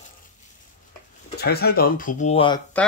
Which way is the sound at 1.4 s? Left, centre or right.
Left.